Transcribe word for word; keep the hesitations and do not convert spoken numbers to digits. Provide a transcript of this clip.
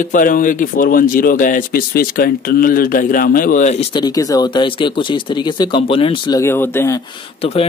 देख पा रहे होंगे कि four one zero का H P switch का इंटरनल जो डायग्राम है वो इस तरीके से होता है। इसके कुछ इस तरीके से कंपोनेंट्स लगे होते हैं। तो फ्रेंड।